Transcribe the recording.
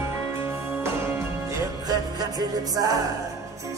If that country lips I.